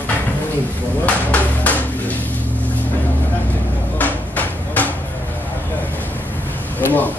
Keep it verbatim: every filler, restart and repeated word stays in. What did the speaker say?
تمام.